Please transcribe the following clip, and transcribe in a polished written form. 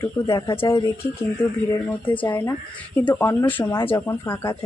দেখা যায় দেখি, কিন্তু ভিড়ের মধ্যে যায় না। কিন্তু অন্য সময় যখন ফাঁকা থাকে।